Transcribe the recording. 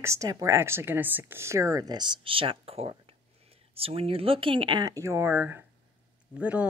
Next step, we're actually going to secure this shock cord. So when you're looking at your little